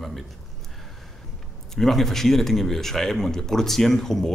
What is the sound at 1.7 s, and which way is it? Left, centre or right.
Speech, centre.